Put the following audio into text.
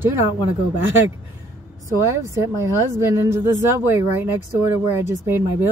Do not want to go back. So I have sent my husband into the subway right next door to where I just paid my bill.